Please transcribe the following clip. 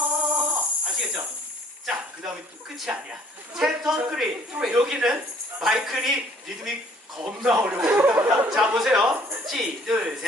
아시겠죠? 자, 그 다음에 또 끝이 아니야. 챕터 3. 여기는 마이클이 리듬이 겁나 어려워. 자, 보세요. 시, 둘, 셋.